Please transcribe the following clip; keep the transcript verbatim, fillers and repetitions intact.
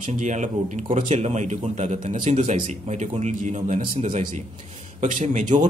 ചെയ്യാനുള്ള പ്രോട്ടീൻ കുറച്ചെല്ലാം മൈറ്റോകോൺട്രിയകത്ത് തന്നെ സിന്തസൈസ് ചെയ്യും, മൈറ്റോകോൺട്രിയൽ ജീനോം തന്നെ സിന്തസൈസ് ചെയ്യും. പക്ഷേ മെജോറിറ്റി.